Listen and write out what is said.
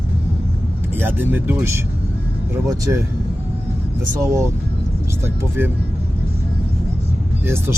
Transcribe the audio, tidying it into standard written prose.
Jadymy durś. W robocie wesoło, że tak powiem. Jest to.